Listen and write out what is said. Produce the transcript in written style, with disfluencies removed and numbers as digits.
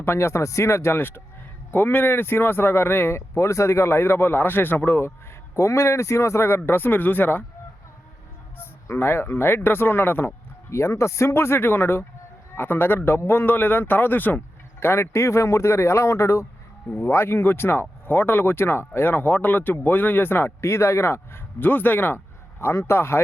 పనిచేస్తున్న senior journalist Kommineni Srinivasarao గారిని police అధికారులు హైదరాబాద్లో అరెస్ట్ చేసినప్పుడు కొమ్మినేని శ్రీనివాసరావు గారి డ్రెస్ మీరు చూసారా? నైట్ డ్రెస్సులో ఉన్నాడు అతను. ఎంత సింపుల్ సిటీగా ఉన్నాడు. అతని దగ్గర డబ్బు ఉందో లేదో అని తర్వాత విషయం. కానీ TV5 మూర్తి గారు ఎలా ఉంటాడు? వాకింగ్ వచ్చినా, హోటల్కి వచ్చినా, ఏదైనా హోటల్ వచ్చి భోజనం చేసినా, టీ తాగినా, జ్యూస్ తాగినా అంత హై.